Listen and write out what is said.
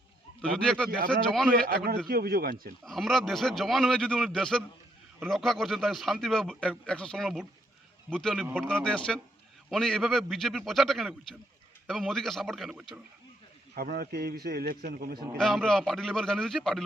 তো যদি একটা দেশের জওয়ান হয়ে আপনারা কি অভিযোগ আনছেন? আমরা দেশের জওয়ান হয়ে যদি উনি দেশের রক্ষা করছেন, তাই শান্তিভাবে 116 ভোট বুথে উনি ভোট করাতে এসছেন। উনি এভাবে বিজেপির প্রচারটা কেন করছেন এবং মোদীকে সাপোর্ট কেন করছেন? আপনারা কি এই বিষয়ে ইলেকশন কমিশনকে? হ্যাঁ, আমরা পার্টি লেভেল জানিয়ে দিয়েছি, পার্টি।